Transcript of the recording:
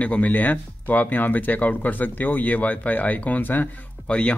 को मिले हैं। तो आप यहाँ पे चेकआउट कर सकते हो, ये वाईफाई आइकॉन्स हैं और यहाँ।